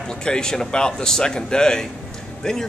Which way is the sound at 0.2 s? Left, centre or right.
Centre.